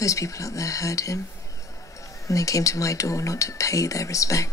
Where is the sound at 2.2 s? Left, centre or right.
Left.